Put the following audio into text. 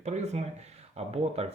Призми або так.